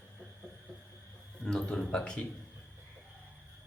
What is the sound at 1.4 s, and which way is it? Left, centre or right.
Speech, centre.